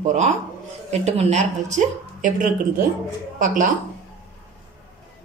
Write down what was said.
போகிறோம். 8 மணி நேரம் கழித்து எப்படி இருக்குன்னு பார்க்கலாம்.